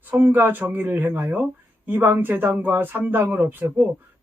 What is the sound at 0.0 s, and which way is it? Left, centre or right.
A man's voice, right.